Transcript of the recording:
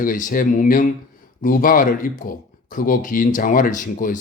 새 무명 루바를 입고 크고 긴 장화를 신고.